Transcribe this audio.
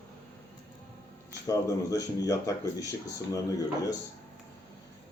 Çıkardığımızda şimdi yatak ve dişli kısımlarını göreceğiz.